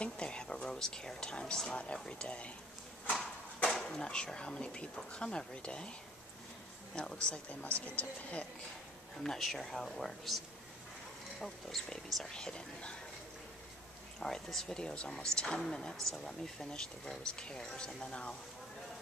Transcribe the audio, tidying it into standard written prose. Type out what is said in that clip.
Think they have a rose care time slot every day. I'm not sure how many people come every day. And it looks like they must get to pick. I'm not sure how it works. Oh, those babies are hidden. All right, this video is almost 10 minutes, so let me finish the rose cares and then I'll